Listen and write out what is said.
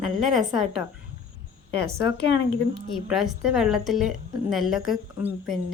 നല്ല രസമാണ് കേട്ടോ. രസമൊക്കെ ആണെങ്കിലും ഈ പ്രാവശ്യത്തെ വെള്ളത്തിൽ നെല്ലൊക്കെ പിന്നെ.